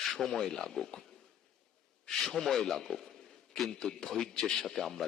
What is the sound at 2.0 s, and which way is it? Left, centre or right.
A man's voice, centre.